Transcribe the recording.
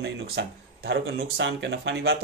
નહીં નુકસાન. ધારો કે નુકસાન કે નફાની વાત.